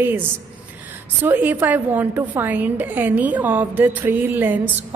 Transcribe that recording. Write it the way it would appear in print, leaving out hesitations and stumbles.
Rays. So if I want to find any of the three lengths